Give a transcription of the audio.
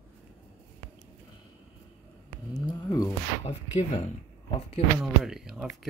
No, I've given. I've given already. I've given.